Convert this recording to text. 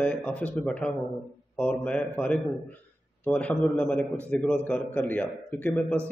मैं ऑफिस में बैठा हुआ हूँ और मैं फ़ारिग हूँ, तो अल्हम्दुलिल्लाह मैंने कुछ ज़िक्र अज़कार कर लिया, क्योंकि मेरे पास।